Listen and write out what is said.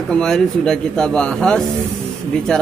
Kemarin sudah kita bahas di cara.